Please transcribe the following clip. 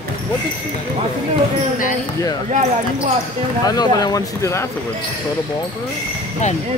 What did she do? Watch the middle, Aaron. Maddie? Yeah. Yeah, you watch Aaron. I know, but then what she did afterwards? Throw the ball to her? 10.